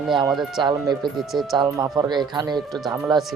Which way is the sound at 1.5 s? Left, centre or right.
Centre.